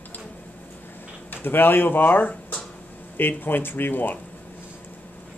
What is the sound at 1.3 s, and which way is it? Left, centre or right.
Speech, left.